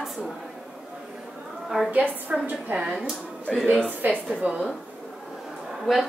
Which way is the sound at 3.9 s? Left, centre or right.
Right.